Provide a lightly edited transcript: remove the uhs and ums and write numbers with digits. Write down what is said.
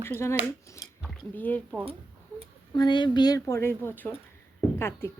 সুজানারই বিয়ের পর, মানে বিয়ের পরের বছর কার্তিক।